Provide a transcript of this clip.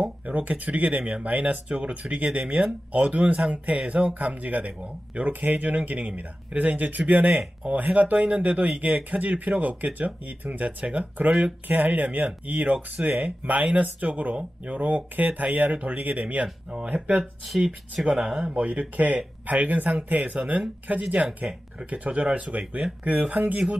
이렇게 줄이게 되면, 마이너스 쪽으로 줄이게 되면 어두운 상태에서 감지가 되고 이렇게 해주는 기능입니다. 그래서 이제 주변에 해가 떠 있는데도 이게 켜질 필요가 없겠죠. 이 등 자체가. 그렇게 하려면 이 럭스의 마이너스 쪽으로 이렇게 다이얼을 돌리게 되면 햇볕이 비치거나 뭐 이렇게 밝은 상태에서는 켜지지 않게 그렇게 조절할 수가 있고요. 그 환기.